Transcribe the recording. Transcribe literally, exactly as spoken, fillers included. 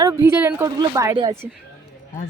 আরো ভিজে রেনকোটগুলো বাইরে আছে।